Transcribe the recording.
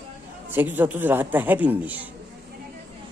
830 lira, hatta hep inmiş.